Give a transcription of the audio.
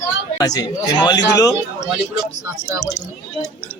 আছে এই মলিগুলো? মলিগুলো 7 টাকা করে।